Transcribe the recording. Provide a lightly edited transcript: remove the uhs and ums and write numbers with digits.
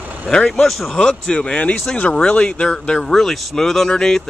There ain't much to hook to, man. These things are really, they're really smooth underneath.